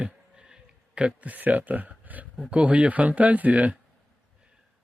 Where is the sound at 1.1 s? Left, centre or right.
Right.